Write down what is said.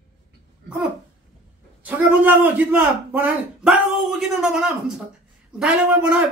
अब छक्का पन्जाको गीतमा बनाए, बाह्र गाउँको किन नबना भन्छ, डायलगमा बनाए।